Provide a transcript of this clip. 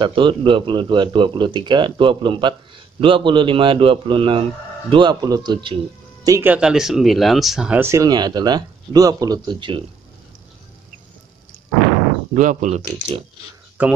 1, 22, 23, 24, 25, 26, 27. 3 kali 9 hasilnya adalah 27. 27.